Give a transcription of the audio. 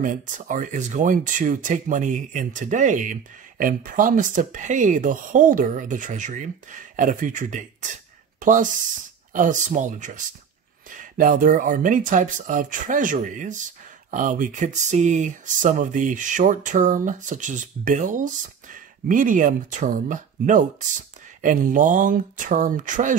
Is going to take money in today and promise to pay the holder of the treasury at a future date, plus a small interest. Now, there are many types of treasuries. We could see some of the short-term, such as bills, medium-term notes, and long-term treasuries.